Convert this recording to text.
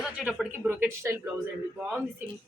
వచ్చేటప్పటికి brocade style blouse అండి, బాగుంది. సింపుల్.